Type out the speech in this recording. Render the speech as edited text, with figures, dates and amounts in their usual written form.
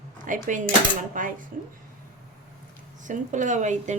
అయిపోయిందండి మన పాయసం. సింపుల్గా అయిద్దండి.